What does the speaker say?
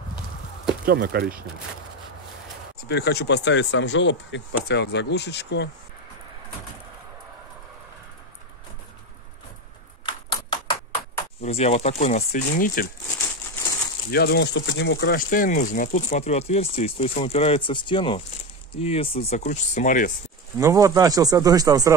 Темно-коричневый. Теперь хочу поставить сам желоб. Поставил заглушечку. Друзья, вот такой у нас соединитель. Я думал, что под него кронштейн нужен, а тут смотрю отверстие, то есть он упирается в стену и закручивается саморез. Ну вот, начался дождь, там сразу.